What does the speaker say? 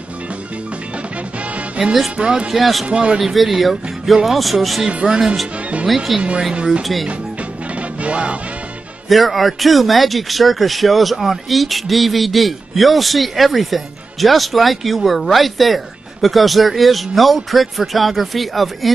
In this broadcast quality video, you'll also see Vernon's linking ring routine. Wow. There are two Magic Circus shows on each DVD. You'll see everything, just like you were right there, because there is no trick photography of any.